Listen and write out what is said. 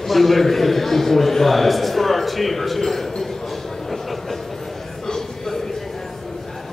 252.5. This is for our team, too.